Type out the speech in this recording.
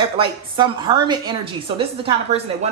Like some hermit energy. So this is the kind of person that want